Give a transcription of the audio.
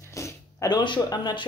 I'm not sure.